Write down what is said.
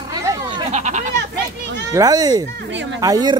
Gladys, ahí.